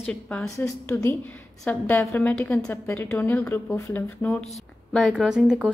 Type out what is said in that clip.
It passes to the subdiaphragmatic and subperitoneal group of lymph nodes by crossing the